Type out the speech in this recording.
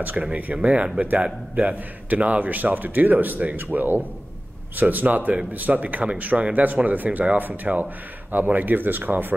Going to make you a man, but that denial of yourself to do those things will. So it's not becoming strong. And that's one of the things I often tell when I give this conference.